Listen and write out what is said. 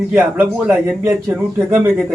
કે આપણે બોલાવીએ ને બે છે ને ઉઠે ગમે તે.